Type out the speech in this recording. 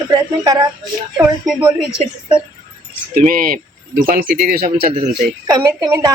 प्रयत्न करा, एवढंच मी बोलू इच्छिते सर. तुम्ही दुकान किती दिवसापासून चालते तुमचं हे? कमीत कमी 10.